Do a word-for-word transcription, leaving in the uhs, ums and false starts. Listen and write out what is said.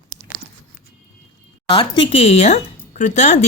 Kartikeya కృత.